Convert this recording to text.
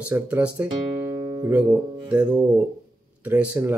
Tercer traste, y luego dedo 3 en la